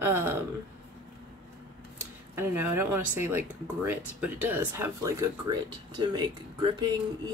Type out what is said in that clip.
I don't know, I don't want to say like grit, but it does have like a grit to make gripping